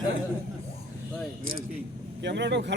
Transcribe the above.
ক্যামেরাটাও।